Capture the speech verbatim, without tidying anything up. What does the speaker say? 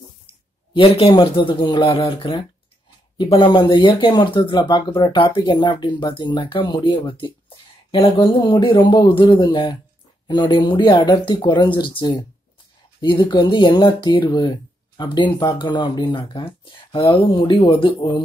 இயற்கை மருத்துவத்துக்கு உங்களாக இருக்கிறேன். இப்போ நம்ம அந்த இயற்கை மருத்துவத்தில் பார்க்க போகிற டாபிக் என்ன அப்படின்னு பார்த்தீங்கன்னாக்கா முடியை பற்றி. எனக்கு வந்து முடி ரொம்ப உதிருதுங்க, என்னுடைய முடி அடர்த்தி குறைஞ்சிருச்சு, இதுக்கு வந்து என்ன தீர்வு அப்படின்னு பார்க்கணும் அப்படின்னாக்கா, அதாவது முடி ஒது.